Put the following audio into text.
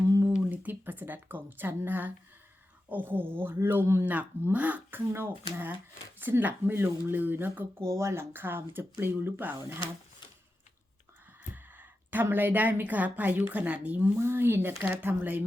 มูลนิธิปัสดัตของฉันนะคะ โอ้โห ลมหนักมากข้างนอกนะคะฉันหลับไม่ลงเลยเนาะก็กลัวว่าหลังคามันจะปลิวหรือเปล่านะคะ ทำอะไรได้ไหมคะ พายุขนาดนี้ไม่นะคะทำอะไร